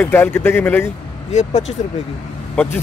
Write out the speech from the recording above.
एक टाइल कितने की मिलेगी? ये 25 रुपए की। 25।